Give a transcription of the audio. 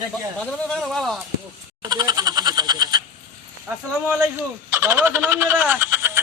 বাজে বাজে বাবা। আসসালামু আলাইকুম, ভালো আছেন আপনারা?